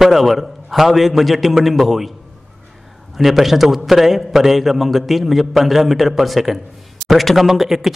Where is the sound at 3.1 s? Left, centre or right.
Centre.